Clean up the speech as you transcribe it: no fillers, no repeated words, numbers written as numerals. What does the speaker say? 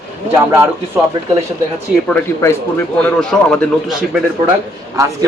যে আমরা আরো কিছু আপডেট কালেকশন দেখাচ্ছি। এই প্রোডাক্টটির প্রাইস পড়বে 1500, আমাদের নতুন শিপমেন্টের প্রোডাক্ট। আজকে।